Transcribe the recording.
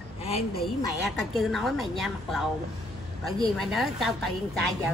Em đĩ mẹ tao chưa nói mày nha mặt lồn. Tại vì mày nói sao tiền xài giờ.